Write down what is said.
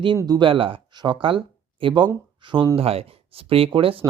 দিন দুবেলা সকাল এবং সন্ধ্যায় স্প্রে করে স্নান।